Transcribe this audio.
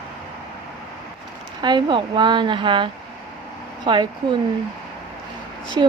ไพ่บอกว่านะคะ ขอให้คุณ เชื่อ